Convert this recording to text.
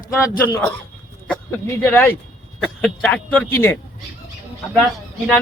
করার জন্য নিজেরাই ট্রাক্টর কিনে আমরা কিনা।